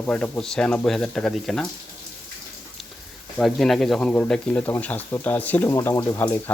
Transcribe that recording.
পর এটা 96,000 টাকা দিয়ে কেনা। কয়েকদিন আগে যখন গরুটা কিনলো তখন স্বাস্থ্যটা ছিল মোটামুটি ভালোই।